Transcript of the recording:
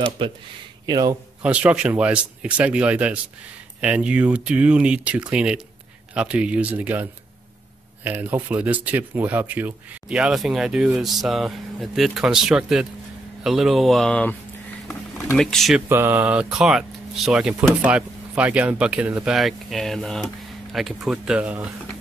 Up, but you know, construction wise, exactly like this. And you do need to clean it after you use the gun. And hopefully this tip will help you. The other thing I do is I did construct it a little makeshift cart, so I can put a 5-gallon bucket in the back, and I can put the